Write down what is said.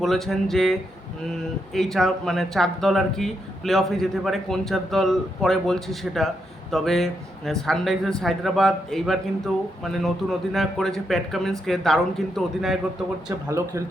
বলেছেন যে এই চার দল আর কি প্লে অফে যেতে পারে, কোন চার দল পরে বলছি সেটা। তবে সানরাইজার্স হায়দ্রাবাদ এইবার কিন্তু মানে নতুন অধিনায়ক করেছে প্যাট কামিন্সকে, দারুণ কিন্তু অধিনায়কত্ব করছে, ভালো খেলছে।